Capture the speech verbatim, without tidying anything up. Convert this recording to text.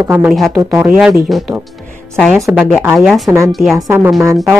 Suka melihat tutorial di YouTube. Saya sebagai ayah senantiasa memantau.